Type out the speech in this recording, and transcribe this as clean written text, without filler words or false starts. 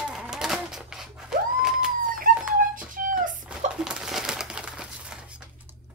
Ooh, you got the orange juice.